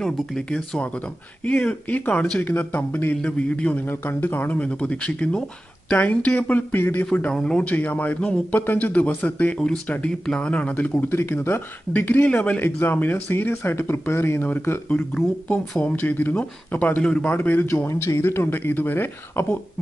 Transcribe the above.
നോട്ട്ബുക്കിലേക്ക് സ്വാഗതം. ഈ കാണിച്ചിരിക്കുന്ന തമ്പനയിലെ വീഡിയോ നിങ്ങൾ കണ്ടു കാണുമെന്ന് പ്രതീക്ഷിക്കുന്നു. Time table PDF download ചെയ്യാമായിരുന്നു. 35 ദിവസത്തെ ഒരു സ്റ്റഡി പ്ലാനാണ് അതിൽ കൊടുത്തിരിക്കുന്നത്. ഡിഗ്രി ലെവൽ എക്സാമിന് സീരിയസ് ആയിട്ട് പ്രിപ്പയർ ചെയ്യുന്നവർക്ക് ഒരു ഗ്രൂപ്പും ഫോം ചെയ്തിരുന്നു. അപ്പോൾ അതിൽ ഒരുപാട് പേര് ജോയിൻ ചെയ്തിട്ടുണ്ട് ഇതുവരെ. അപ്പോൾ